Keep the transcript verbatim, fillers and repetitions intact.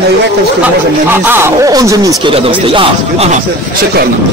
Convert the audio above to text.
На Ивековскую, можем на Минскую. А, а, он же Минский рядом стоит. А, ага, шикарно.